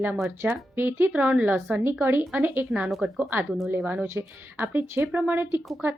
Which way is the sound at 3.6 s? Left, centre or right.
Right.